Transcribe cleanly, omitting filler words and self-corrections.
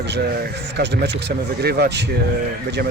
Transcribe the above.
Także w każdym meczu chcemy wygrywać. Będziemy